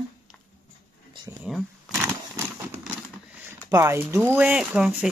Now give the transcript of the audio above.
Sì. Poi due confezioni.